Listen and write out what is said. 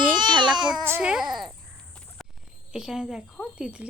খেলা করছে। এখানে দেখো তিতলি।